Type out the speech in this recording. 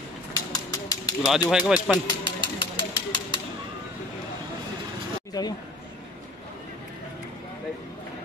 राजू भाई का बचपन।